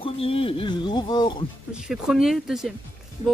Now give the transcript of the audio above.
Premier, je suis trop fort. J'ai fait premier, deuxième. Bon.